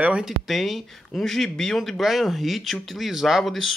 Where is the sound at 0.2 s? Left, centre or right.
Centre.